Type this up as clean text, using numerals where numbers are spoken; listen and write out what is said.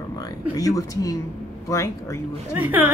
Mind. Are you with team blank? Or are you with team blank?